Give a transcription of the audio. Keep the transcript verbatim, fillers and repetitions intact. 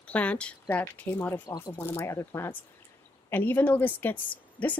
plant that came out of off of one of my other plants. And even though this gets, this